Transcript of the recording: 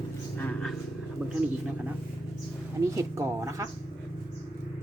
เบิ่งทางนี้อีกนะคะเนาะ อันนี้เห็ดก่อนะคะ